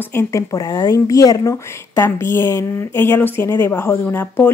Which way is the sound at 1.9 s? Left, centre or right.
Left.